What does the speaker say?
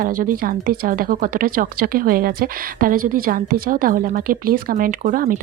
তারা যদি জানতে চাও, দেখো কতটা চকচকে হয়ে গেছে, তারা যদি জানতে চাও তাহলে আমাকে প্লিজ কমেন্ট করো, আমি।